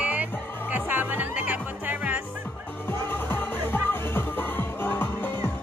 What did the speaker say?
Kasama ng The Campo Terrace.